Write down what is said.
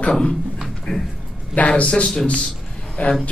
Welcome that assistance.